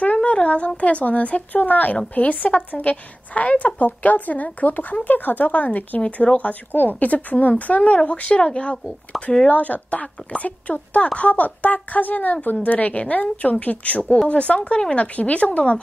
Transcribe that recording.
풀메를 한 상태에서는 색조나 이런 베이스 같은 게 살짝 벗겨지는 그것도 함께 가져가는 느낌이 들어가지고 이 제품은 풀메를 확실하게 하고 블러셔 딱, 이렇게 색조 딱, 커버 딱 하시는 분들에게는 좀 비추고 평소에 선크림이나 비비 정도만